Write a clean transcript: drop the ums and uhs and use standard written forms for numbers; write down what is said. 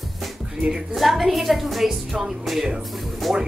Created Love and hate are two very strong emotions. Yeah, more.